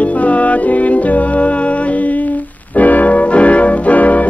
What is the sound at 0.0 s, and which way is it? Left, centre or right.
Music, left.